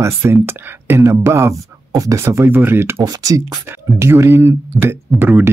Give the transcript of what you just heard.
and above of the survival rate of chicks during the brooding.